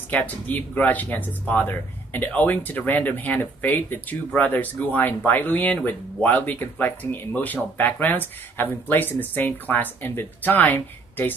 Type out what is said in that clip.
Kept a deep grudge against his father, and owing to the random hand of fate, the two brothers Guhai and Bai Luyan, with wildly conflicting emotional backgrounds, have been placed in the same class, and with time, they